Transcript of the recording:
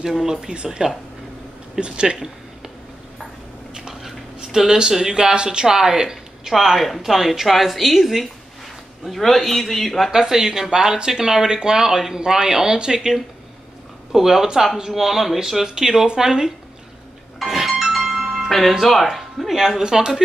Give them a little piece of here, piece of chicken. It's delicious. You guys should try it. Try it. I'm telling you, try it. It's easy. It's real easy. Like I said, you can buy the chicken already ground, or you can grind your own chicken. Put whatever toppings you want on. Make sure it's keto friendly. And enjoy. Let me answer this one computer.